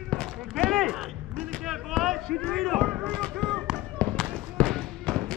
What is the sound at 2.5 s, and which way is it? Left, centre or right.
Speech, centre.